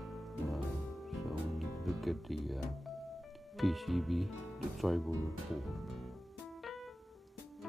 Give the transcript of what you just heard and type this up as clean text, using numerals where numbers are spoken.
So we need to look at the PCB, the driver board.